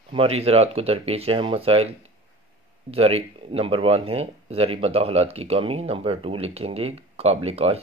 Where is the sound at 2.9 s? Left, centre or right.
Right.